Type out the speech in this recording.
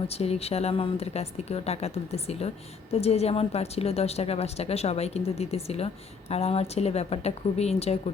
হচ্ছে রিক্সাওয়ালা মামাদের কাছ থেকেও টাকা তুলতেছিল। তো যে যেমন পারছিল 10 টাকা 5 টাকা সবাই কিন্তু দিতেছিল। আর আমার ছেলে ব্যাপারটা খুবই এনজয়।